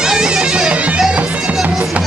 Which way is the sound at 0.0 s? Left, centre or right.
Centre.